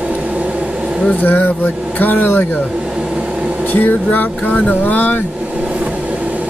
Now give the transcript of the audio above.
Supposed to have like kind of like a teardrop kind of eye.